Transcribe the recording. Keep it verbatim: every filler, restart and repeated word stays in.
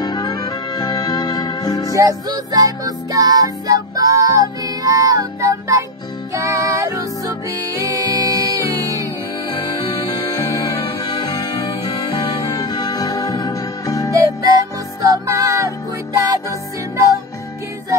Jesus vai buscar seu povo e eu também quero subir. Devemos tomar cuidado se não quiser.